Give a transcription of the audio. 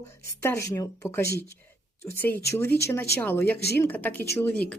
стержню покажіть. Оце чоловіче начало, як жінка, так і чоловік.